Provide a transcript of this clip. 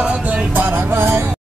Del Paraguay.